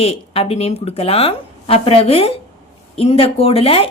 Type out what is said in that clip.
அப்படி நேம் கொடுக்கலாம். அப்புறம் இந்த கோடுல